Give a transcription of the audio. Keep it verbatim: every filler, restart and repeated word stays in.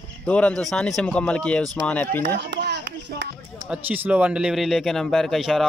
दो रन आसानी से मुकम्मल किए उस्मान हैप्पी ने। अच्छी slow one delivery, लेकिन अंपायर का इशारा।